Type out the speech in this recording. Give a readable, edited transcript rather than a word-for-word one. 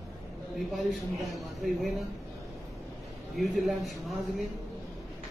नेपाली समुदाय मात्रै होइन, न्युजिल्यान्ड समाजले।